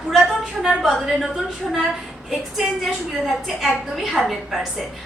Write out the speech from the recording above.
পুরাতন সোনার বদলে নতুন সোনার এক্সচেঞ্জের সুবিধা থাকছে একদমই 100%।